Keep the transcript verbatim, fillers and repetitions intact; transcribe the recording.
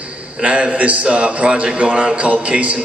And I have this uh, project going on called Case and